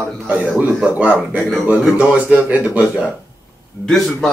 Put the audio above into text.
Oh yeah, we was buck wild in the back of that bus. We throwing stuff at the bus driver. This is my.